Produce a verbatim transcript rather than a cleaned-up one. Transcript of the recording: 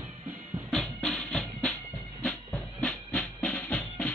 (no speech)